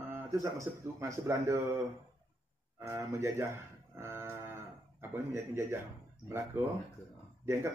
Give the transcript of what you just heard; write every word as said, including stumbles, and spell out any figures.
Uh, tu saat masa masa Belanda uh, menjajah uh, apa ni menjajah Melaka, Melaka. Dia anggap.